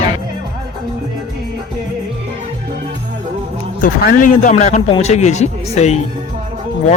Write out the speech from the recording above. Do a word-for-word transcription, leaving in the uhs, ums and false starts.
তো ফাইনালি কিন্তু আমরা এখন পৌঁছে গিয়েছি সেই।